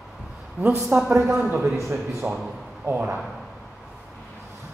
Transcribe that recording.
Non sta pregando per i suoi bisogni ora.